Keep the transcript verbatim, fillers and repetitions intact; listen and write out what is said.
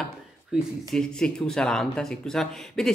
Qui si, si, si è chiusa l'anta, si è chiusa. Vedete?